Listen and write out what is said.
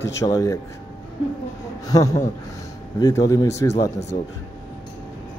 Человек. Vidite, ovdje imaju svi zlatne zube.